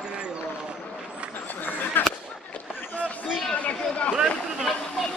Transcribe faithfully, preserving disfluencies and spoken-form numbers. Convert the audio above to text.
ドライブするぞ。